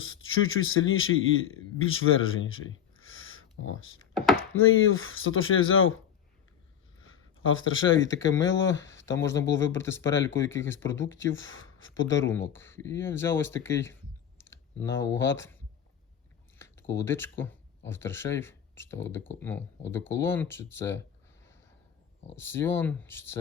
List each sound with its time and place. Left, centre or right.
0.0 s a man's voice: left
7.0 s a sound: left
8.4 s speech: left
8.6 s speech: centre
11.3 s speech: left
12.3 s speech: centre
16.6 s speech: centre
22.4 s speech: centre